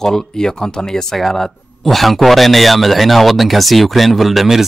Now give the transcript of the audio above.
159aad. Waxaan ku horeynayaa madaxweynaha waddankaasi Ukraine Volodymyr.